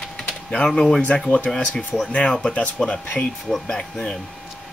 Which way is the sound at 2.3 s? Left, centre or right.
Left.